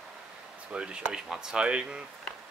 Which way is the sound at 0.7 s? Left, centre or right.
Centre.